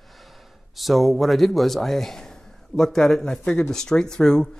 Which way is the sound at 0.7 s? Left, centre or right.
Centre.